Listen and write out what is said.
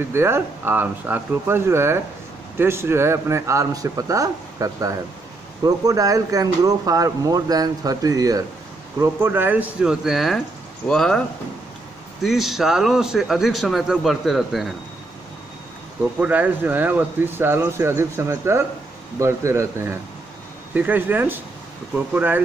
Their arms. Octopus जो है test जो है अपने आर्म से पता करता है। Crocodile can grow for more than 30 year. Crocodiles जो होते हैं वह 30 सालों से अधिक समय तक बढ़ते रहते हैं। क्रोकोडाइल्स जो हैं वह 30 सालों से अधिक समय तक बढ़ते रहते हैं। ठीक है स्टूडेंट्स, तो क्रोकोडाइल।